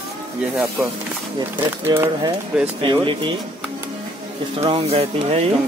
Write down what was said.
ये है आपका, ये फ्रेश प्योर है, fresh pure tea strong रहती है ये।